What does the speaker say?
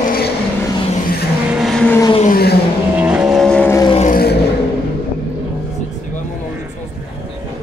C'est vraiment dans l'autre sens.